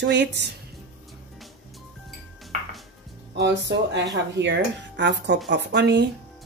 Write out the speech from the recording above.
To it. Also, I have here half cup of honey.